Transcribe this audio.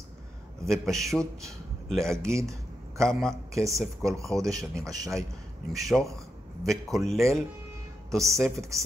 ופשוט להגיד כמה כסף כל חודש אני רשאי למשוך, וכולל תוספת.